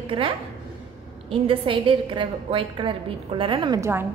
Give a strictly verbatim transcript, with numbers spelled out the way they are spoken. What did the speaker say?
இருக்கிற இந்த சைடு இருக்கிற ஒயிட் கலர் பீட்குள்ளார நம்ம ஜாயின்.